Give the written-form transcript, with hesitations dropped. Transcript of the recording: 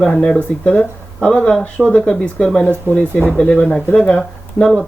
12 ಸಿಗ್ತದೆ. ಆವಾಗ ಶೋಧಕ B square minus 3 ಎಸಿಯಲ್ಲಿ ಬೆಲೆಗಳನ್ನು ಹಾಕಿದಾಗ 40.